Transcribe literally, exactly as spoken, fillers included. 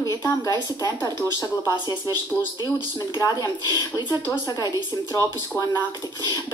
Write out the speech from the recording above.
Vietām gaisa temperatūra saglabāsies virs plus divdesmit grādiem, līdz ar to sagaidīsim tropisko nakti.